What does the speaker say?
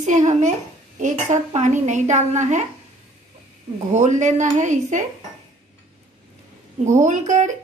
इसे हमें एक साथ पानी नहीं डालना है, घोल लेना है। इसे घोलकर।